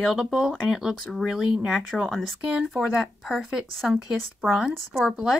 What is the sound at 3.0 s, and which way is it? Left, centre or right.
Speech, centre.